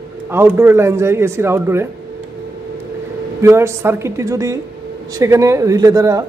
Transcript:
আউটডোরে লাইন যায়, এসির আউটডোরে। ভিউয়ার্স, সার্কিটটি যদি সেখানে রিলে দ্বারা